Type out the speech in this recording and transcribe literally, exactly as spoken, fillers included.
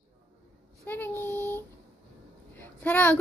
사랑해. 사랑하고.